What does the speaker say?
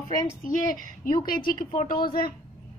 Friends ये UKG की photos हैं।